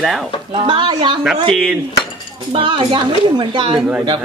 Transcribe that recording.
แล้ว บ้ายัง นับจีน บ้ายังไม่ถึงเหมือนกัน หนึ่งอะไร